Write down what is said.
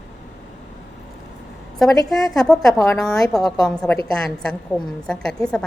สวัสดีค่ะค่ะพบกับผอน้อยผอกองสวัสดิการสังคม สังกัดเทศบาล